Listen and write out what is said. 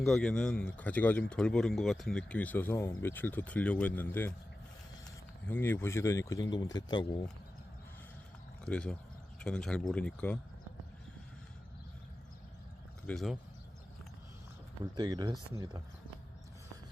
생각에는 가지가 좀 덜 버른 것 같은 느낌이 있어서 며칠 더 들려고 했는데 형님이 보시더니 그 정도면 됐다고. 그래서 저는 잘 모르니까 그래서 물떼기를 했습니다.